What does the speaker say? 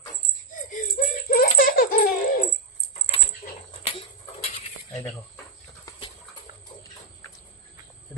এই দেখো।